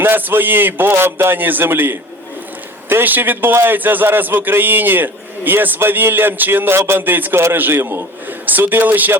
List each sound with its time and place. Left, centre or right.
0.0 s a man's voice: right
3.0 s a man's voice: right
3.5 s a man's voice: right
3.8 s a man's voice: right
7.0 s a man's voice: right
8.4 s a man's voice: right